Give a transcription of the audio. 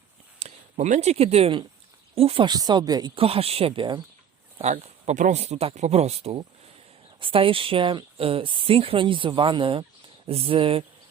W momencie, kiedy ufasz sobie i kochasz siebie, tak, po prostu, stajesz się zsynchronizowany z